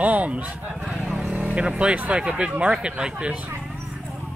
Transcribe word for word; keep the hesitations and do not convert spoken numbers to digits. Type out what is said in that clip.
Homes in a place like a big market like this.